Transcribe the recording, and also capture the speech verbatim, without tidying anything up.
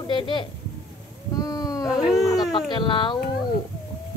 Dede. Hmm, nggak pakai lauk.